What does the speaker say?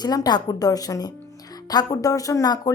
ছিলাম ঠাকুর দর্শনে। ঠাকুর দর্শন না করলে।